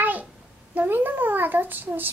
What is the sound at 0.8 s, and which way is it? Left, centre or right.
A child's voice, right.